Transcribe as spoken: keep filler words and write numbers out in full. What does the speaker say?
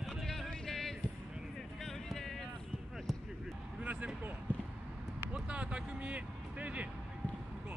こっちがフリーです。こっちがフリーです。自分なしで向こう。ポタ匠ステージ向こう。